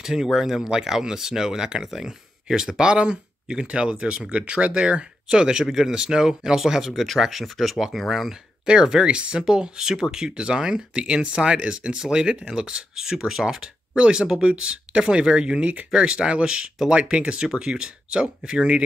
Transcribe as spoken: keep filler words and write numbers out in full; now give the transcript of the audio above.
continue wearing them like out in the snow and that kind of thing. Here's the bottom. You can tell that there's some good tread there. So they should be good in the snow and also have some good traction for just walking around. They are very simple, super cute design. The inside is insulated and looks super soft. Really simple boots. Definitely very unique, very stylish. The light pink is super cute. So if you're needing